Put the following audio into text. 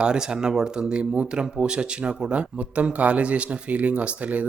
దారి సన్నబడుతుంది. మూత్రం పోసొచ్చినా కూడా మొత్తం ఖాళీ చేసిన ఫీలింగ్ వస్తలేదు.